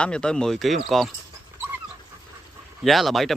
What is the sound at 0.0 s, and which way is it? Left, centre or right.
Speech, centre.